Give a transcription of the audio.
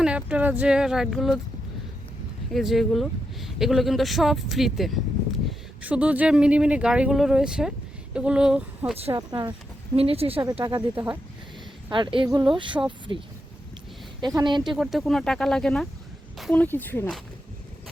এখানে আপনারা যে রাইডগুলো, এই যে এগুলো কিন্তু সব ফ্রিতে। শুধু যে মিনি মিনি গাড়িগুলো রয়েছে এগুলো হচ্ছে আপনার মিনিট হিসাবে টাকা দিতে হয়, আর এগুলো সব ফ্রি। এখানে এন্ট্রি করতে কোনো টাকা লাগে না, কোনো কিছুই না।